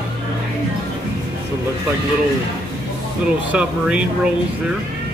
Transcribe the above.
So it looks like little submarine rolls there.